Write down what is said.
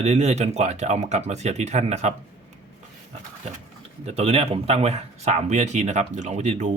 เรื่อยๆจนกว่าจะเอามากลับมาเสียบที่แท่นนะครับ แต่ตัวนี้ผมตั้งไว้ 3 วินาทีนะครับ เดี๋ยวลองวิธีดู